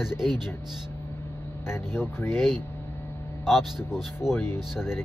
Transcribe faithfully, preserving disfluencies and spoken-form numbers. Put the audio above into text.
Has agents, and he'll create obstacles for you so that it